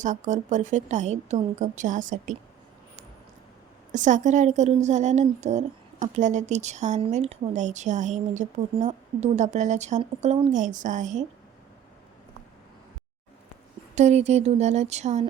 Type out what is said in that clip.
साखर परफेक्ट आहे 2 कप चहासाठी. साखर ॲड करून झाल्यानंतर आपल्याला ती छान मेल्ट होऊ द्यायची आहे, म्हणजे पूर्ण दूध आपल्याला छान उकळवून घ्यायचं आहे. तर इथे दुधाला छान